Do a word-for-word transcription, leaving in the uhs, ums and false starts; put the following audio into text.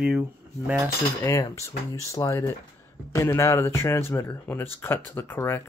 You massive amps when you slide it in and out of the transmitter when it's cut to the correct.